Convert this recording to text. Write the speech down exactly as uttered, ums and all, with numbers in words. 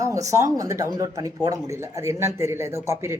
உங்கள் சாங் வந்து டவுன்லோட் பண்ணி போட முடியல. அது என்னன்னு தெரியல, ஏதோ காப்பிரைட்.